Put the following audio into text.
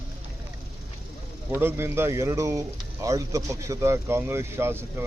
ಕೊಡಗಿನಿಂದ ಎರಡು ಆಡಳಿತ ಪಕ್ಷದ ಕಾಂಗ್ರೆಸ್ ಶಾಸಕರ.